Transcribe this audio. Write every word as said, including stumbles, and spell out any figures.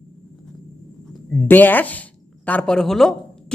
Dash, তারপরে হলো।